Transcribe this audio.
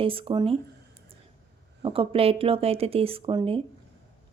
తీసుకొని ఒక ప్లేట్లోకి అయితే తీసుకోండి.